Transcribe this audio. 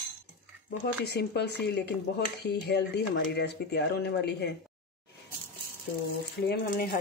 बहुत ही सिंपल सी लेकिन बहुत ही हेल्दी हमारी रेसिपी तैयार होने वाली है। तो फ्लेम हमने हाई।